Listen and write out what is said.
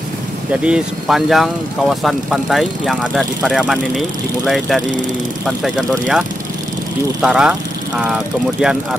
Jadi sepanjang kawasan pantai yang ada di Pariaman ini, dimulai dari Pantai Gandoriah di utara, kemudian